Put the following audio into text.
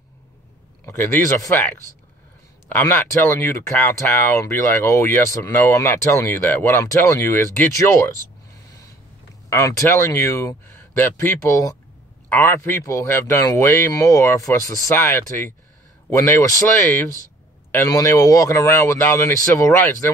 Okay, these are facts. I'm not telling you to kowtow and be like, oh, yes or no. I'm not telling you that. What I'm telling you is get yours. I'm telling you that people, our people, have done way more for society when they were slaves and when they were walking around without any civil rights than